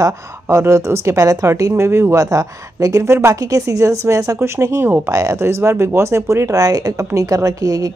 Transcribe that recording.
था और उसके पहले 13 में भी हुआ था, लेकिन फिर बाकी के सीजन्स में ऐसा कुछ नहीं हो पाया। तो इस बार बिग बॉस ने पूरी ट्राई अपनी कर रखी है कि।